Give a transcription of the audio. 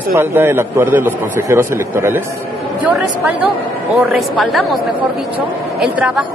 ¿Respalda el actuar de los consejeros electorales? Yo respaldo, o respaldamos, mejor dicho, el trabajo.